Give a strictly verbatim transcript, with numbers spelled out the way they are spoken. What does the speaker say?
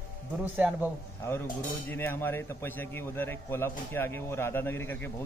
गुरु से अनुभव। और गुरु जी ने हमारे तपस्या की उधर एक कोल्हापुर के आगे वो राधा नगरी करके बहुत।